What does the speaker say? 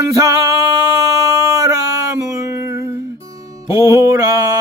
사람을 보라.